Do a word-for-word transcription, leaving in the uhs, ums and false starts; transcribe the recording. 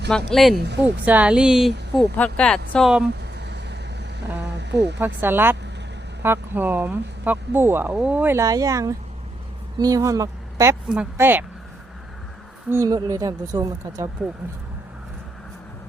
มักเล่นปลูกสาลีปลูกผักกาดซอม อ่าปลูกผักสลัด ผักหอมผักบัวโอ้ยหลายอย่างนะ มีหอนมักแป๊บมักแป๊บ มีหมดเลยท่านผู้ชมเขาเจ้าปลูกนี่